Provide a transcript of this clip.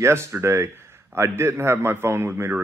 Yesterday, I didn't have my phone with me to